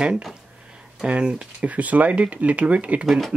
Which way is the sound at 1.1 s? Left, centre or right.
Right.